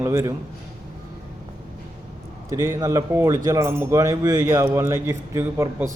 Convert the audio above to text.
വരും. ഇത്തിരി നല്ല ക്വാളിറ്റികളാണ്, നമുക്ക് വേണമെങ്കിൽ ഉപയോഗിക്കാം. അതുപോലെ തന്നെ ഗിഫ്റ്റ് പർപ്പസ്.